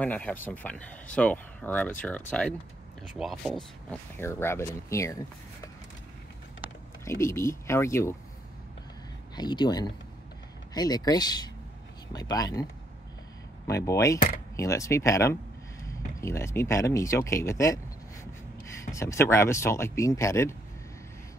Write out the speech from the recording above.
Why not have some fun? So our rabbits are outside. There's Waffles. Oh, I hear a rabbit in here. Hi, baby. How are you? How you doing? Hi, Licorice. My bun. My boy. He lets me pet him. He lets me pet him. He's okay with it. Some of the rabbits don't like being petted.